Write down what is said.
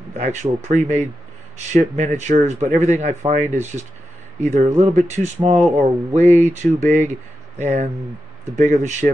actual pre-made ship miniatures, but everything I find is just either a little bit too small or way too big, and the bigger the ship,